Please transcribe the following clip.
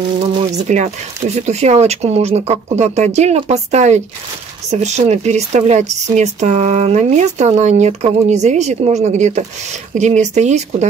на мой взгляд. То есть эту фиалочку можно как куда-то отдельно поставить, совершенно переставлять с места на место, она ни от кого не зависит, можно где-то, где место есть, куда.